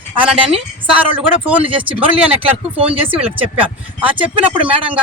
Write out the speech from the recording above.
అని సార్ వాళ్ళు కూడా ఫోన్ చేసి, మురళి అనే క్లర్క్ ఫోన్ చేసి వీళ్ళకి చెప్పారు. ఆ చెప్పినప్పుడు మేడం గారు.